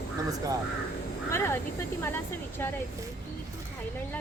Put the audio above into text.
नमस्कार. बरं अधिपती, मला असं विचारायचं आहे की तू थायलंडला